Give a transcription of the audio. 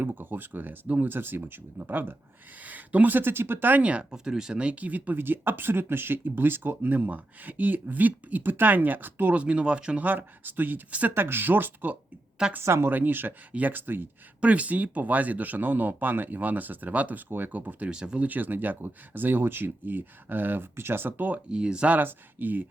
Каховської ГЕС. Думаю, це всім очевидно, правда? Тому все це ті питання, повторюся, на які відповіді абсолютно ще і близько нема. І питання, хто розмінував Чонгар, стоїть все так жорстко, так само раніше, як стоїть. При всій повазі до шановного пана Івана Сестреватовського, якого, повторюся, величезне дякую за його чин і під час АТО, і зараз, і